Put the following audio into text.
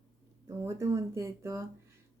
또 모든 분들도.